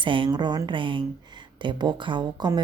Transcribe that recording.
สงร้อนแรง แต่พวกเขาก็ไม่